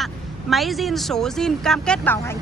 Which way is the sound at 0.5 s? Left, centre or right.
Centre.